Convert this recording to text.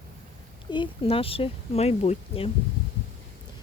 І наше майбутнє.